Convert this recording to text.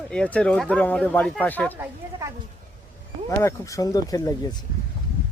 এই হচ্ছে রৌদ্র আমাদের বাড়ির পাশে। না না, খুব সুন্দর খেল লাগিয়েছে।